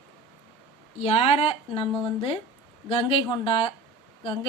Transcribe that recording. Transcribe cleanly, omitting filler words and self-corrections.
யாரை நம்ம வந்து கங்கை